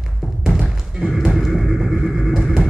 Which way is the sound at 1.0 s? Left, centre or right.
Centre.